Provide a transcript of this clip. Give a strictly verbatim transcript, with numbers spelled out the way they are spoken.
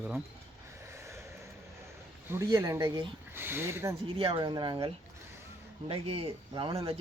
முடியலை இன்றைக்கு. நேற்று தான் சீரியாவை வந்து நாங்கள். இன்றைக்கு ரமணன் வச்சு.